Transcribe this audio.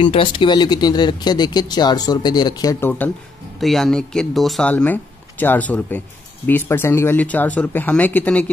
Interest की value कितनी दे रखी है, देखिए 400 रुपये दे रखी है टोटल, तो यानी कि 2 साल में 400 रुपये, 20% की वैल्यू 400 रुपये। हमें कितने की